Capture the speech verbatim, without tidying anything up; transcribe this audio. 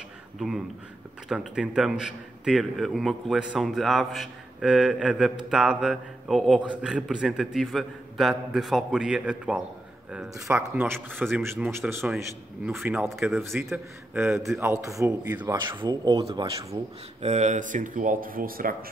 Do mundo. Portanto, tentamos ter uma coleção de aves uh, adaptada ou, ou representativa da, da falcoaria atual. De facto, nós fazemos demonstrações no final de cada visita, de alto voo e de baixo voo, ou de baixo voo, sendo que o alto voo será com os